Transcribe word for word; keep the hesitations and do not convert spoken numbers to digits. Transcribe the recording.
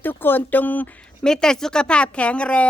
ทุกคนจงมีแต่สุขภาพแข็งแรง